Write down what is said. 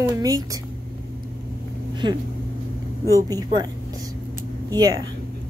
We meet, we'll be friends. Yeah.